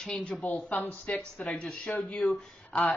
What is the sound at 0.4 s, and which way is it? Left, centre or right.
Speech, left.